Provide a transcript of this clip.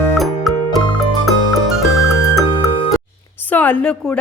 So ಅಲ್ಲೂ ಕೂಡ.